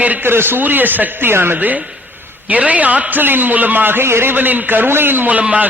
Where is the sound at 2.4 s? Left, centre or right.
Right.